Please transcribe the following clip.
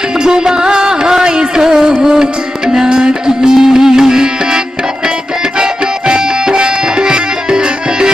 ঘুমাইছো নাকি?